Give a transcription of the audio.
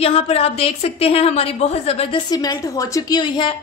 यहाँ पर आप देख सकते हैं हमारी बहुत जबरदस्त सी मेल्ट हो चुकी हुई है।